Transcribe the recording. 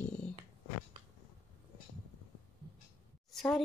सारे।